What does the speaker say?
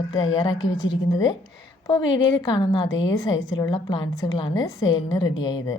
തയ്യാറാക്കി വെച്ചിരിക്കുന്നത്. അപ്പോൾ വീഡിയോയിൽ കാണുന്ന അതേ സൈസിലുള്ള പ്ലാന്റ്സുകളാണ് സെയിലിന് റെഡിയായത്.